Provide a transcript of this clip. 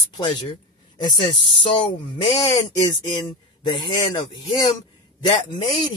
pleasure. It says, so man is in the hand of him that made